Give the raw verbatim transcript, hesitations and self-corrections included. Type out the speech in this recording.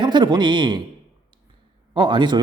형태를 보니 어, 아니죠.